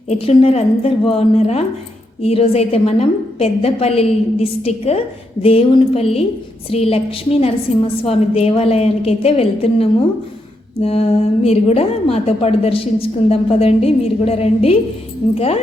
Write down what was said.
ఎట్లున్నారు? అందరు బాగున్నారా? ఈరోజైతే మనం పెద్దపల్లి డిస్టిక్ దేవునిపల్లి శ్రీ లక్ష్మీ నరసింహస్వామి దేవాలయానికి అయితే వెళ్తున్నాము. మీరు కూడా మాతో పాటు దర్శించుకుందాం పదండి, మీరు కూడా రండి. ఇంకా.